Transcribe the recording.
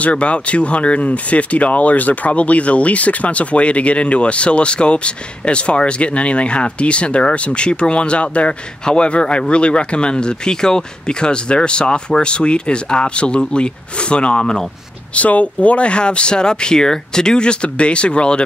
Are about $250. They're probably the least expensive way to get into oscilloscopes as far as getting anything half decent. There are some cheaper ones out there. However, I really recommend the Pico because their software suite is absolutely phenomenal. So what I have set up here to do just the basic relative